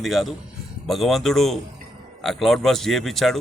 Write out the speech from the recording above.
కాదు, భగవంతుడు ఆ క్లౌడ్ బర్స్ట్ చేయించాడు.